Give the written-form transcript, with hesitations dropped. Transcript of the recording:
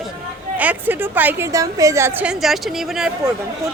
এক সেটও পাইকারি দাম পেয়ে যাচ্ছেন, জাস্ট নেবেন আর পরবেন।